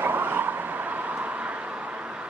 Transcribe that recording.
(no speech)